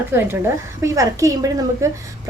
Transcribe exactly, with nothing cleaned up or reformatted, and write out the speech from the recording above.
Work കഴിഞ്ഞിട്ടുണ്ട്. അപ്പോൾ ഈ വർക്ക് ചെയ്യുമ്പോഴും നമുക്ക്.